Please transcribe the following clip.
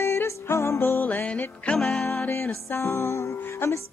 Made us humble and it come out in a song. A